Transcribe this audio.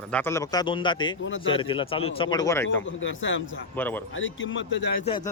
दाताला फक्त दोन दाते. दोनच दात. शर्यतीला चालू आहे, चपट गोरा एकदम. तो घरचा आहे आमचा. आणि किंमत तर जायचं आहे.